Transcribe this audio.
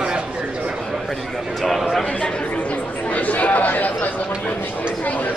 Ready to go.